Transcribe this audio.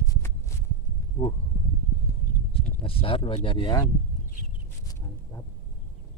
Besar dua jarian. Mantap.